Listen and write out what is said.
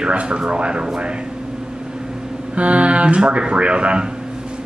Your Esper Girl either way. Target Brio then.